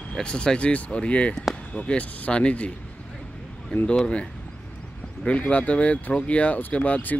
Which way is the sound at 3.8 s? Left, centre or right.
Centre.